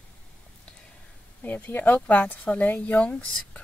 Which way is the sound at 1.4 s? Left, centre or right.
Left.